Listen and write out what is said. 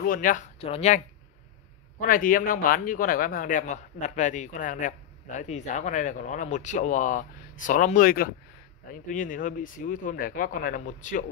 Luôn nhá, cho nó nhanh. Con này thì em đang bán như con này của em hàng đẹp mà, đặt về thì con này hàng đẹp. Đấy thì giá con này là của nó là 1 triệu 650 cơ. Đấy, nhưng tuy nhiên thì hơi bị xíu thôi, để các bác con này là 1 triệu.